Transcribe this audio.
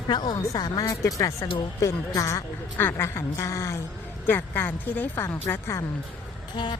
พระองค์สามารถจะตรัสรู้เป็นพระอรหันต์ได้ จากการที่ได้ฟังพระธรรมแค่